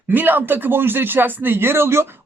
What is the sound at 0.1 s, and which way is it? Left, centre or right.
Speech, right.